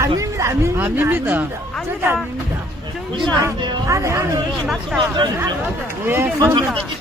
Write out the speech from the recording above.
아닙니다. 아닙니다. 아닙니다. 절대 아닙니다. 안에 맞다. 예.